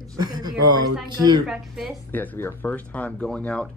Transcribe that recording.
It's going to be our first time going to breakfast. Yeah, it's going to be our first time going out.